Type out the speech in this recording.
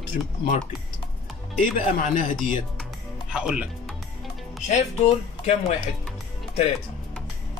Marked. إيه بقى معناها ديت؟ هقول لك. شايف دول كام واحد؟ تلاتة.